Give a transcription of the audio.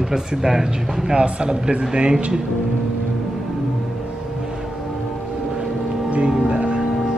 Pra cidade. A sala do presidente. Linda.